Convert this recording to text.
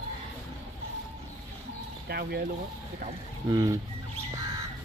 Cao ghê luôn á, cái cổng. Ừ.